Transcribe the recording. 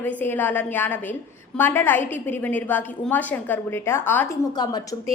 செயலாளர் ஞானவேல், மண்டல ஐடி பிரிவு நிர்வாகி உமாசங்கர் உள்ளிட்ட அதிமுக மற்றும்.